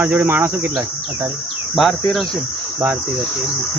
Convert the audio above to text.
તમારી જોડે માણસો કેટલા છે અત્યારે? 12-13 હશે. 12-13 છે.